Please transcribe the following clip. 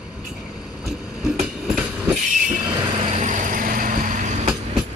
(no speech)